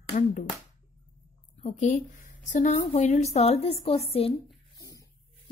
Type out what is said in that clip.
And do. Okay, so now when we solve this question,